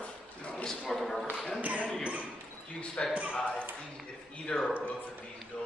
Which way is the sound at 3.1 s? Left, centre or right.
Right.